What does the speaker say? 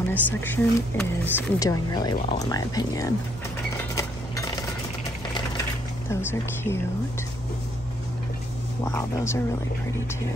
Section is doing really well in my opinion. Those are cute. Wow, those are really pretty too.